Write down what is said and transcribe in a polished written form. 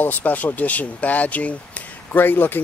All the special edition badging. Great looking.